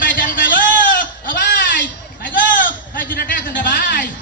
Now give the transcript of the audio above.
ভাই জান ভাই গো, ও ভাই, ভাই গো, ভাই দুটা টাকা দেন রে ভাই।